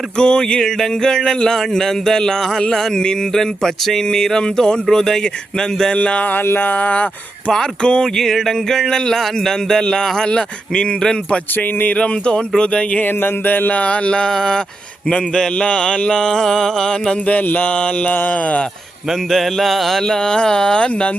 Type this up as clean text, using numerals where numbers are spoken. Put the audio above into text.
பார்க்கும் இடங்களெல்லாம் நந்தலாலா நின்றன் பச்சை நிறம் தோன்றுதையே நந்தலாலா. பார்க்கும் இடங்களெல்லாம் நந்தலாலா நின்றன் பச்சை நிறம் தோன்றுதையே நந்தலாலா. நந்தலாலா நந்தலாலா நந்தலாலா.